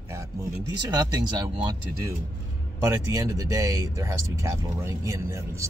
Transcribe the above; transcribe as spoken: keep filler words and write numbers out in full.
at moving. These are not things I want to do, but at the end of the day, there has to be capital running in and out of the